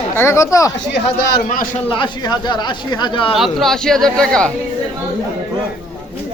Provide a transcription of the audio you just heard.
কাকা কত? 80,000, মাশাল্লাহ, 80,000, 80,000। মাত্র 80,000 টাকা।